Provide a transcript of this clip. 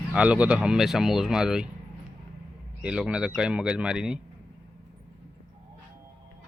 આ લોકો તો હંમેશા મોજમાં જ હોય, એ લોકોને તો કંઈ મગજમારી નહીં.